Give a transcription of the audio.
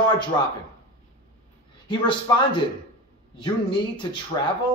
Jaw dropping. He responded, "You need to travel?